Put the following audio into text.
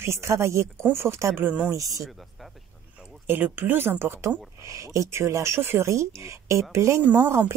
Puisse travailler confortablement ici. Et le plus important est que la chaufferie est pleinement remplie.